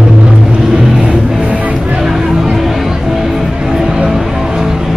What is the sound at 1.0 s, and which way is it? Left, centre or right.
Music, right.